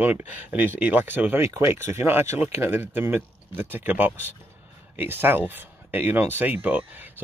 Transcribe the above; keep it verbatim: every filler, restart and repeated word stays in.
And it's, it, like I said, it was very quick. So if you're not actually looking at the, the, the ticker box itself, you don't see. But so.